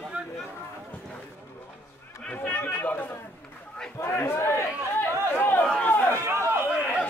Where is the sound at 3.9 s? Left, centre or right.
Left.